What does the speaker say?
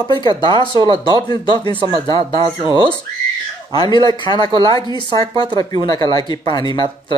तपाईँका दासहरूलाई 10 दिनसम्म दाँच्नुहोस्। हामीलाई खानाको लागि सागपात र पिउनका लागि पानी मात्र।